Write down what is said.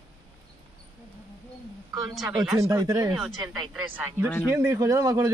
Concha Velasco 83. Tiene 83 años. Bueno. ¿Quién dijo? Yo no me acuerdo.